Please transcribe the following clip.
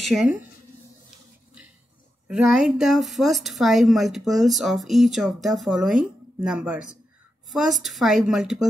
Write the first 5 multiples of each of the following numbers. First 5 multiples.